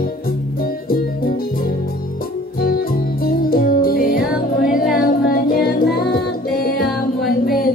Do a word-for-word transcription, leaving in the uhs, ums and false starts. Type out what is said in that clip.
Te amo en la mañana, te amo al mediodía.